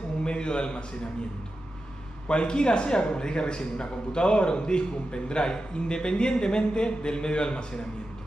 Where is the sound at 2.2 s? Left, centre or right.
Left.